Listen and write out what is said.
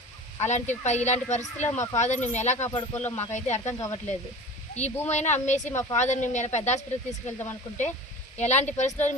ఇలాంటి పరిస్థితుల్లో మా ఫాదర్ని మేము ఎలా కాపాడుకోవాలో మాకైతే అర్థం కావట్లేదు. ఈ భూమి అయినా అమ్మేసి మా ఫాదర్ని మేము పెద్ద హాస్పిటల్కి తీసుకెళ్తాం అనుకుంటే ఎలాంటి పరిస్థితుల్లో.